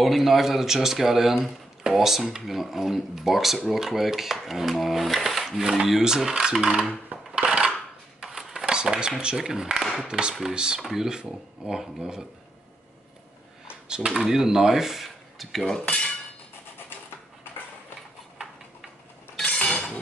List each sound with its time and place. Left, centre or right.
0.0 s speech: centre
7.1 s a sound: right
7.4 s dishes: centre
8.2 s a sound: centre
8.7 s speech: centre
10.8 s speech: centre
13.8 s speech: centre
15.8 s cutlery: left
19.4 s clink: centre